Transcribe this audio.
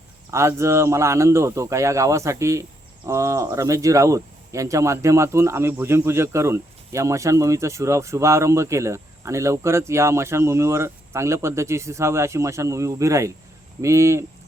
आज मला आनंद होतो का या गावासाठी रमेशजी राऊत यांच्या माध्यमातून आम्ही भूमिपूजन करून या मशानभूमीचा शुभारंभ केलं आणि लवकरच या मशानभूमीवर चांगल्या पद्धतीची सुसावे अशी मशानभूमी उभी राहील. मी.